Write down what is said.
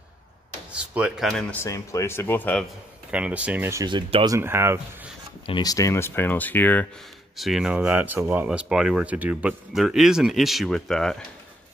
Split kind of in the same place. They both have kind of the same issues. It doesn't have any stainless panels here, so you know that's a lot less body work to do. But there is an issue with that.